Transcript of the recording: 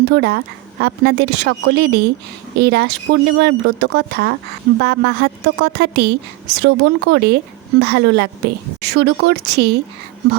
বন্ধুরা, আপনাদের সকলেরই এই রাস পূর্ণিমার ব্রতকথা বা মাহাত্ম্য কথাটি শ্রবণ করে ভালো লাগবে। শুরু করছি।